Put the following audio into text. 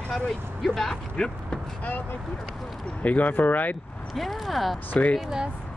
How do I? You're back? Yep. My feet are filthy. Are you going for a ride? Yeah. Sweet. Hey, Les.